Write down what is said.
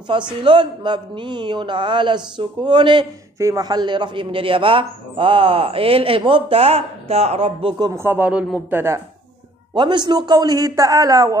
Munfasilun mabniun 'ala sukuni fi mahalli raf'i menjadi apa? Fa'il mubtada, rabbukum khabarul mubtada. Wa mislu qawlihi ta'ala.